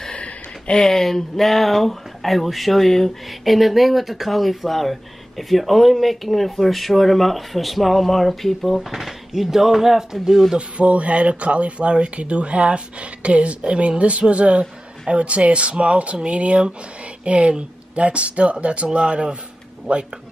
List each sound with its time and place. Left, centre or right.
0.7 s speech: centre
9.3 s speech: centre
10.8 s speech: right